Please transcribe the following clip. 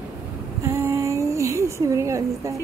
Hi, she bring out his.